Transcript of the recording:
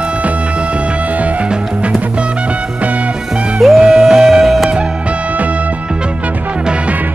(no speech)